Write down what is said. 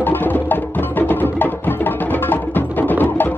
(no speech)